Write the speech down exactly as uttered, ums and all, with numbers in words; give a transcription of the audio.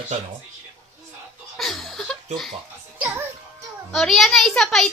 ったの？そっか。 Oriana, isa pa.